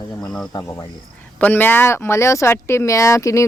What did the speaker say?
मनावर ताबा पाहिजे. पण मला असं वाटते म्या की नाही.